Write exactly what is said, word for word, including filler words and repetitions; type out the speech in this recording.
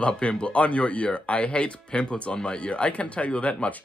Pimple on your ear. I hate pimples on my ear. I can tell you that much.